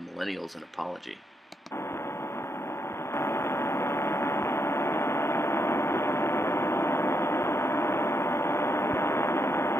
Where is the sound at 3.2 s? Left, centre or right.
Left.